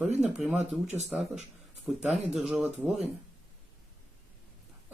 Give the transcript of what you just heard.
Відповідно, приймати участь також в питанні державотворення.